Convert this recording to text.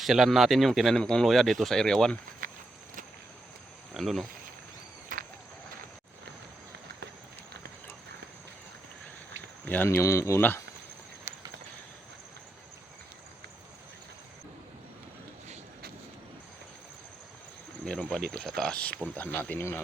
Silan natin yung tinanim kong luya dito sa area 1. Ano no? Yan yung una. Meron pa dito sa taas. Puntahan natin yung.